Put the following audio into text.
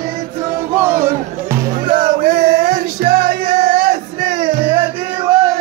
Tuɣun, ula win ca yesli.